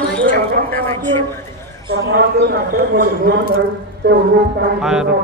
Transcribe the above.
ហើយរត់។